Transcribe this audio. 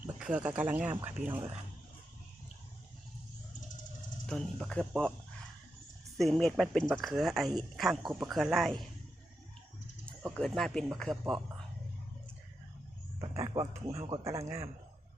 บักเขือก็กำลังงามค่ะพี่น้องเอ้ย ต้นนี้บักเขือเปาะ ซื้อเม็ดมันเป็นบักเขือไอ้ข้างกบบักเขือไล่ พอเกิดมาเป็นบักเขือเปาะ ประกาศกวางถุงเฮาก็กำลังงาม